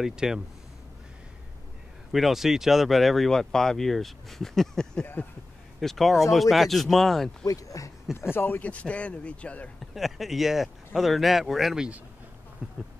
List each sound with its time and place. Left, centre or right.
0.0 s speech: centre
2.1 s speech: centre
7.4 s speech: left
8.1 s a man's voice: left; by 9.7 s centre
9.8 s speech: centre
12.6 s insect: centre